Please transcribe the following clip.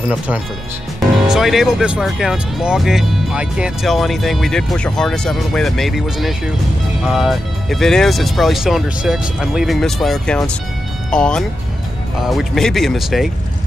Enough time for this. So I enabled misfire counts, logged it. I can't tell anything. We did push a harness out of the way that maybe was an issue. If it is, it's probably cylinder 6. I'm leaving misfire counts on, which may be a mistake.